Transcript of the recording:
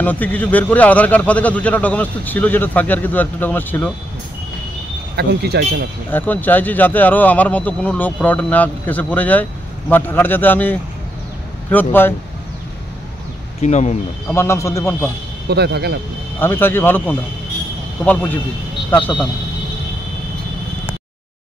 নথি কিছু বের করে আধার কার্ড ফাধার কার্ড দু চারটা ডকুমেন্টস তো ছিল, যেটা থাকে আর কি, দু একটা ডকুমেন্টস ছিল। এখন কি চাইছেন আপনি? এখন চাইছি যাতে আরও আমার মতো কোনো লোক ফ্রড না কেসে পড়ে যায় বা টাকাটা যাতে আমি ফেরত পাই। কি নাম আপনার? আমার নাম সন্দীপন পাল। কোথায় থাকেন আপনি? আমি থাকি ভালুকোন্দা, গোপালপুর জিপি, কাঁকসা থানা।